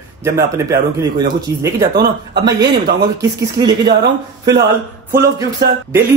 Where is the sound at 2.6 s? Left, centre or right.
Right.